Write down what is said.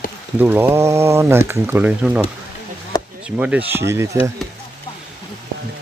Đủ lo này cứng cổ lên nó chỉ mới để xí đi thế.